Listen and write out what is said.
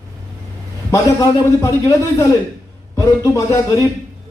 माझ्या कारण्यामध्ये पाणी गेलं तरी चालेल, परंतु माझ्या गरीब.